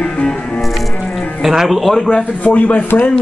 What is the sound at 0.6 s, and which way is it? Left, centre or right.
Music, centre.